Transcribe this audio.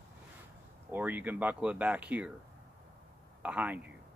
Or you can buckle it back here behind you.